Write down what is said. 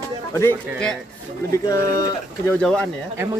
Berarti kayak lebih ke kejauh-jauhan ya. Emang.